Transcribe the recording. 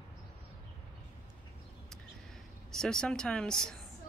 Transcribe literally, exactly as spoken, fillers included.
So sometimes